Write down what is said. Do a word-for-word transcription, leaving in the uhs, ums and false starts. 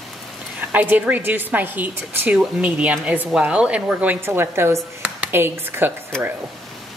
I did reduce my heat to medium as well, and we're going to let those eggs cook through.